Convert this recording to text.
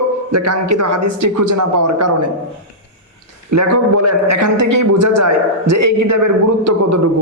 যে কাঙ্ক্ষিত হাদিসটি খুঁজে না পাওয়ার কারণে। লেখক বলেন, এখান থেকেই বোঝা যায় যে এই কিতাবের গুরুত্ব কতটুকু।